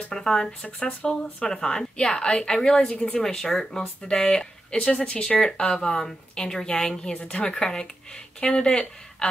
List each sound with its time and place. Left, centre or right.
0.1 s a woman's voice: centre
5.1 s a woman's voice: left